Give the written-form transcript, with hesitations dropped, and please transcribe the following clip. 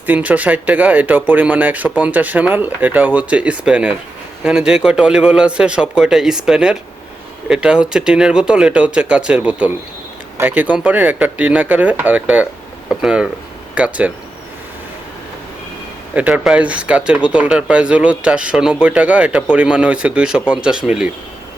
360 টাকা, এটাও পরিমাণে 150 ml। এটা হচ্ছে স্পেনের। এখানে যে কয়টা অলিভ অয়েল আছে সব কয়টা স্পেনের। এটা হচ্ছে টিনের বোতল, এটা হচ্ছে কাচের বোতল। একই কোম্পানির, একটা টিন আকারে আর একটা আপনার কাচের। এটার প্রাইস, কাচের বোতলটার প্রাইস হলো 490 টাকা। এটা পরিমাণ হয়েছে 250 মিলি।